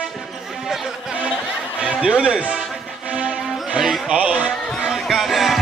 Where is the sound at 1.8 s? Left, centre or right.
Centre.